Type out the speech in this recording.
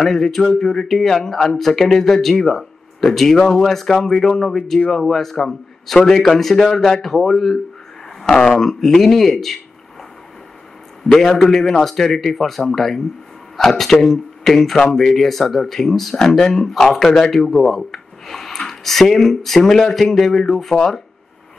One is ritual purity and second is the jiva. The jiva who has come, we don't know which jiva who has come. So they consider that whole lineage. They have to live in austerity for some time, abstaining from various other things, and then after that you go out. Similar thing they will do for